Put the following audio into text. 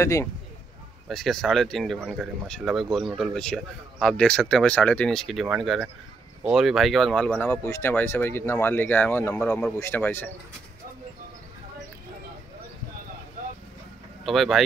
3.5, इसके 3.5 डिमांड करें माशाल्लाह भाई। गोल मोटल बच्ची है, आप देख सकते हैं भाई, 3.5 इसकी डिमांड कर रहे हैं। और भी भाई के पास माल बना हुआ, पूछते हैं भाई से भाई कितना माल लेके आए हुआ, नंबर वंबर पूछते हैं भाई से। तो भाई।